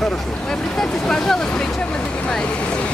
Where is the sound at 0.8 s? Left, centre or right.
Centre.